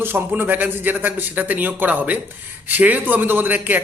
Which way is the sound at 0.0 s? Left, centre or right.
Right.